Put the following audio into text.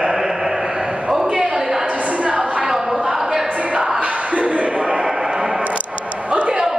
我好驚啊！你打住先啦，我太耐冇打，我驚唔識打。我驚我。